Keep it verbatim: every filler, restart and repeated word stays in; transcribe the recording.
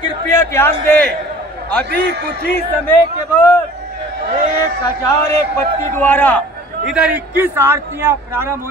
कृपया ध्यान दे, अभी कुछ ही समय के बाद एक हजार एक बत्ती द्वारा इधर इक्कीस आरतियां प्रारंभ।